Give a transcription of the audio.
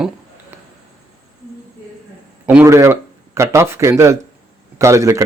உங்களுடைய கட் ஆஃப்க்கு எந்த காலேஜில்.